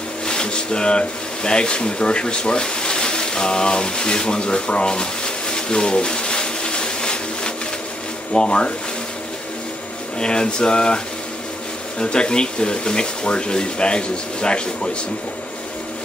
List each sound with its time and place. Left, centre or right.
0.3 s a sound: left
8.3 s speech: left
10.1 s speech: left
12.0 s speech: left